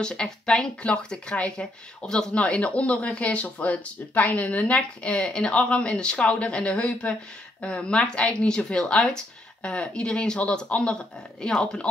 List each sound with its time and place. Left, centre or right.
0.0 s speech: centre